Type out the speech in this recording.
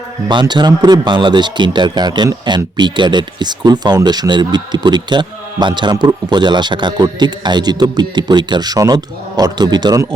বাঞ্ছারামপুরে Bangladesh kindergarten and pre cadet school ফাউন্ডেশনের বৃত্তি পরীক্ষা বাঞ্ছারামপুর উপজেলা শাখা কর্তৃক আয়োজিত বৃত্তি পরীক্ষার সনদ, অর্থ বিতরণ।